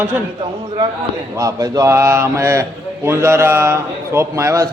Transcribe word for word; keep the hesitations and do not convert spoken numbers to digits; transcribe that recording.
છે ને? તો હું જ રાખું ને. વાહ ભાઈ, જો આ અમે પૂંજારા શોપમાં આવ્યા.